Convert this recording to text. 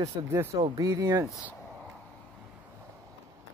Of disobedience.